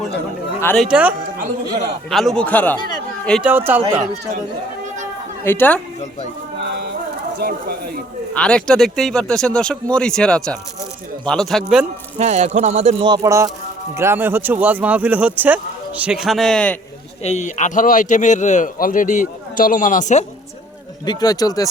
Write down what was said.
আর এইটা আলু বুখারা, এইটাও চালতা, এইটা আরেকটা দেখতেই পারতেছেন দর্শক, মরিচের আচার। ভালো থাকবেন। হ্যাঁ, এখন আমাদের নোয়াপাড়া গ্রামে হচ্ছে ওয়াজ মাহফিল হচ্ছে, সেখানে এই 18 আইটেমের অলরেডি চলমান আছে, বিক্রয় চলতেছে।